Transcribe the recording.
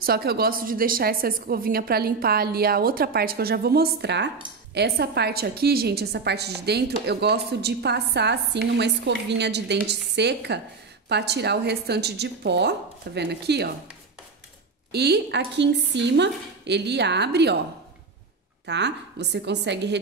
Só que eu gosto de deixar essa escovinha pra limpar ali a outra parte que eu já vou mostrar. Essa parte aqui, gente, essa parte de dentro, eu gosto de passar assim uma escovinha de dente seca pra tirar o restante de pó, tá vendo aqui, ó? E aqui em cima ele abre, ó, tá? Você consegue